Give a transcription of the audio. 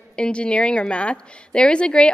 engineering or math, there is a great